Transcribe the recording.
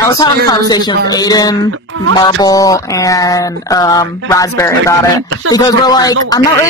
I was having a conversation with Aiden, Marble, and Raspberry about it because we're like, I'm not really.